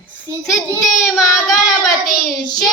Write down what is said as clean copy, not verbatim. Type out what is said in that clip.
Siddhi Mahaganapati.